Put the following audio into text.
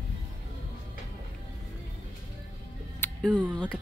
Ooh, look at